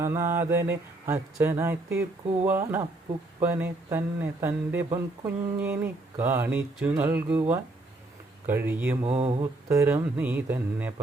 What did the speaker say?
നാഥനെ അച്ഛനായി തീർക്കുവാൻ അപ്പുപ്പനെ തന്നെ തന്റെ പൊൻകുഞ്ഞിനി കാണിച്ചു നൽകുവാൻ കഴിയുമോ? ഉത്തരം നീ തന്നെ.